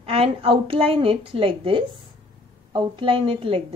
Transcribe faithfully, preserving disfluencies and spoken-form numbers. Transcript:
and outline it like this. Outline it like this.